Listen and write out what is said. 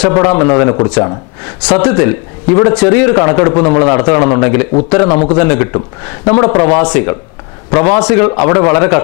രക്ഷപ്പെടാം എന്നതിനെ കുറിച്ചാണ്. സത്യത്തിൽ ഇവിടെ ചെറിയൊരു കണക്കെടുപ്പ് നമ്മൾ നടത്തുകയാണെന്നുണ്ടെങ്കിൽ ഉത്തരം നമുക്ക് തന്നെ കിട്ടും. നമ്മുടെ പ്രവാസികൾ അവിടെ വളരെ